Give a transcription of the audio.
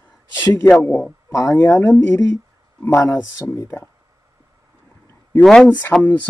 시기하고 방해하는 일이 많았습니다. 요한 3서.